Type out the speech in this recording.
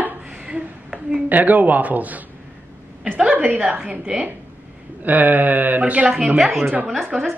Eggo waffles. Esto lo ha pedido la gente, ¿eh? Porque la gente ha dicho algunas cosas.